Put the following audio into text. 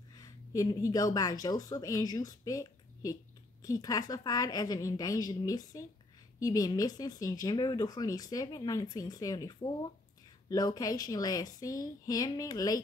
He go by Joseph Andrew Speck. He classified as an endangered missing. He been missing since January the 27th, 1974. Location last seen, Hammond Lake,